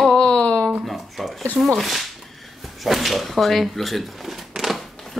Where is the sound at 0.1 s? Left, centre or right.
Left.